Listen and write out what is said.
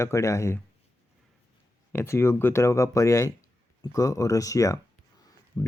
कडे आहे? याचं योग्य उत्तर बघा पर्याय क, रशिया.